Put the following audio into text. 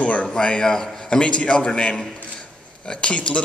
My Métis elder named Keith Little.